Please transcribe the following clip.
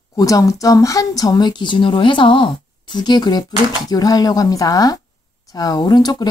고정점 한 점을 기준으로 해서 두 개의 그래프를 비교를 하려고 합니다. 자, 오른쪽.